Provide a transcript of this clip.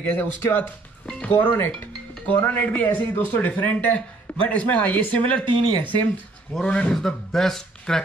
से। उसके बाद कोरोनेट, कोरोनेट भी ऐसे ही दोस्तों डिफरेंट है, बट इसमें हाँ ये सिमिलर तीन ही है, same. Coronet is the best.